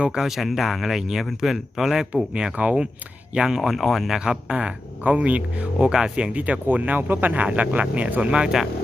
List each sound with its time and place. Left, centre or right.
0.0 s speech: centre
2.3 s speech: right
3.7 s speech: centre
4.2 s speech: centre
5.0 s speech: right
5.8 s speech: centre
6.3 s speech: right